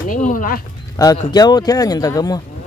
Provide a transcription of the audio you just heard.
Cứ kéo thế nhận tờ cái mua.